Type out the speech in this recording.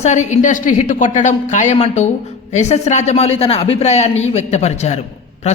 Industry hit కొట్టడం ఖాయమంటూ SS Rajamouli తన అభిప్రాయాన్ని వ్యక్తపరిచారు.